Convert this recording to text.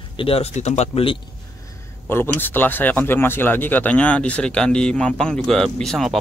Jadi harus di tempat beli. Walaupun setelah saya konfirmasi lagi katanya di Srikandi Mampang juga bisa nggak apa-apa.